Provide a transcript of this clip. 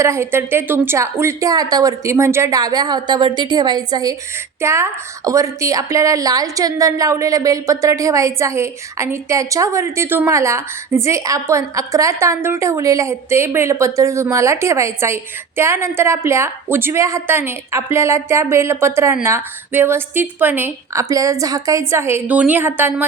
आहे तर ते तुमच्या उलट्या हातावरती म्हणजे डाव्या हातावरती ठेवायचं आहे. त्यावरती आपल्याला लाल चंदन लावलेलं बेलपत्र ठेवायचं आहे आणि त्याच्यावरती तुम्हाला जे आपण 11 तांदूळ ठेवलेले आहेत ते बेलपत्र तुम्हाला ठेवायचं आहे. त्यानंतर आपल्या उजव्या हाताने आपल्याला त्या बेलपत्रांना व्यवस्थितपणे आपल्याला झाकायचं आहे. दोन्ही हातांमध्ये.